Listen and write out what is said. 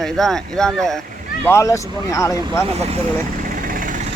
இதான் அந்த பாலசுப்ரமணிய ஆலயம் பாருங்க பக்தர்களே.